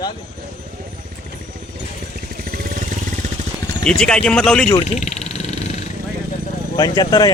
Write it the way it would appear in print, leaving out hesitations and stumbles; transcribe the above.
हिची काय किंमत लावली जोडची? 75.